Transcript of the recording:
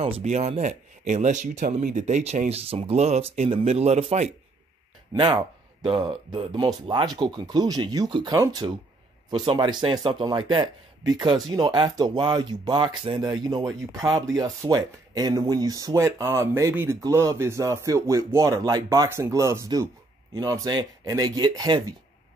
Beyond that, unless you telling me that they changed some gloves in the middle of the fight. Now, the most logical conclusion you could come to for somebody saying something like that, because, you know, after a while you box and, you know what, you probably sweat. And when you sweat, maybe the glove is filled with water like boxing gloves do. You know what I'm saying? And they get heavy.